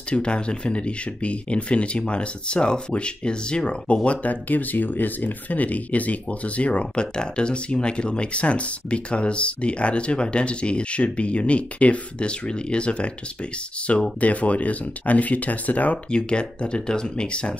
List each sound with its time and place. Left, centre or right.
0.1 s speech: left
16.1 s speech: left